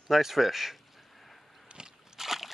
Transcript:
Nice fish.